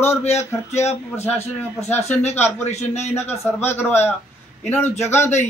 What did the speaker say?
रुपया खर्चा प्रशासन ने, कारपोरेशन ने इन्हां का सर्वा करवाया, इन्हां नूं जगह दई।